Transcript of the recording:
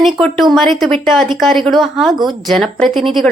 ಕೊಟ್ಟು ಮರೆತು ಬಿಟ್ಟ ಅಧಿಕಾರಿಗಳು ಹಾಗೂ ಜನಪ್ರತಿನಿಧಿಗಳು.